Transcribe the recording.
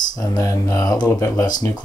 And then a little bit less nucleus.